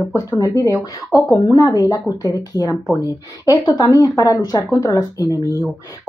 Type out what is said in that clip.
Puesto en el video, o con una vela que ustedes quieran poner. Esto también es para luchar contra los enemigos.